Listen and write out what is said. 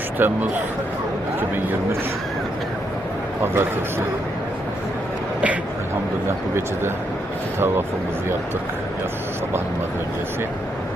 3 Temmuz 2023 Pazartesi. Elhamdülillah bu gece de iki tavafımızı yaptık. Ya sabah namazı öncesi.